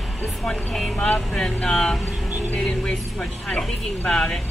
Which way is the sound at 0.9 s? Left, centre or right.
Centre.